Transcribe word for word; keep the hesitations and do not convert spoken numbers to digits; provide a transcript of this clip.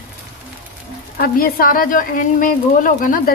अब ये सारा जो एंड में घोल होगा ना।